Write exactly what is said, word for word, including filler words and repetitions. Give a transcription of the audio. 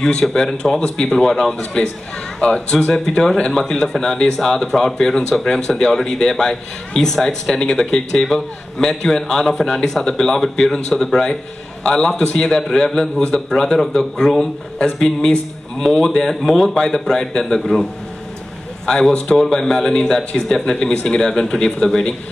Your parent to all those people who are around this place. Uh, Jose Peter and Matilda Fernandez are the proud parents of Remson. They're already there by his side, standing at the cake table. Matthew and Anna Fernandez are the beloved parents of the bride. I love to see that Revlin, who's the brother of the groom, has been missed more than more by the bride than the groom. I was told by Melanie that she's definitely missing Revlin today for the wedding.